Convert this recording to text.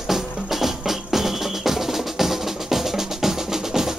(no speech)